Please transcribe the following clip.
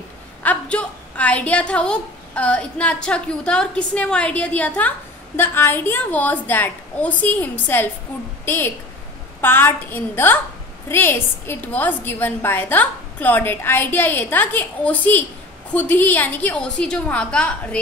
अब जो आइडिया था वो इतना अच्छा क्यों था और किसने वो आइडिया दिया था? The idea was that Ossy himself could take part in the race. It was given by the Claudette. Idea ये था कि ओसी खुद ही, यानी कि ओसी जो वहाँ का